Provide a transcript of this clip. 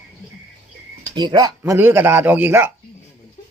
อีกแล้วมาลื้อกระดาษออกอีกแล้ว